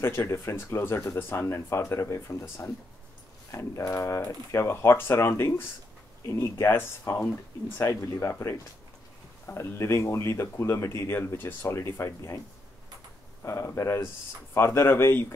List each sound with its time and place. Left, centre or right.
0.0 s speech: left
7.9 s speech: left
13.4 s speech: left